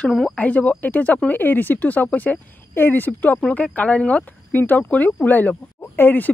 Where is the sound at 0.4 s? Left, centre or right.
Left.